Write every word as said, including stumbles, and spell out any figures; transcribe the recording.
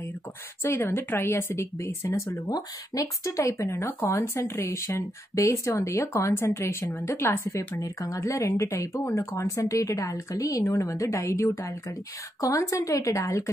இருக்கும். ஸோ இதை வந்து ட்ரை அசிடிக் பேஸ்ன்னு சொல்லுவோம். நெக்ஸ்ட் டைப் என்னன்னா concentration, based on their concentration வந்து கிளாசிஃபை பண்ணியிருக்காங்க. அதில் ரெண்டு டைப்பு, ஒன்று கான்சன்ட்ரேட்டட் ஆல்கலி, இன்னொன்று வந்து dilute alkali. Concentrated alkali.